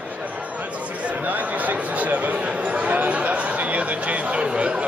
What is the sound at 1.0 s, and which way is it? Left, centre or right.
Chatter, right.